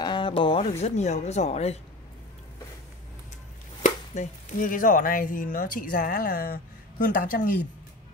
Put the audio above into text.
Bó được rất nhiều cái giỏ đây. Đây, như cái giỏ này thì nó trị giá là hơn 800.000.